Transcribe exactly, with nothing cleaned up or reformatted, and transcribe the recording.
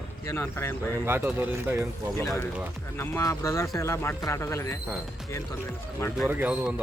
ಏನೋ ಅಂತಾರೆ ಏನು. ನಿಮ್ಗೆ ಆಟೋದವರಿಂದ ಏನು ಪ್ರಾಬ್ಲಮ್ ಆಗಿಲ್ವಾ? ನಮ್ಮ ಬ್ರದರ್ಸ್ ಎಲ್ಲ ಮಾಡ್ತಾರೆ ಆಟೋದಲ್ಲೇ. ಹಾಂ. ಏನು ತೊಂದರೆ ಇಲ್ಲ ಸರ್. ಇದುವರೆಗೆ ಯಾವುದೋ ಒಂದು.